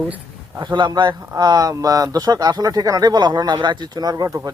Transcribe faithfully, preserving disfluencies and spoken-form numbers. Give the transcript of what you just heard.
আসলে আমরা আহ, দর্শক, আসলে ঠিকানাটাই বলা হলো না, আমরা আছি চুনারুঘাট।